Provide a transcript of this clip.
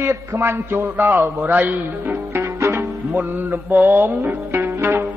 តខ្មាញ់ចូលដល់បុរីមុនដំបង។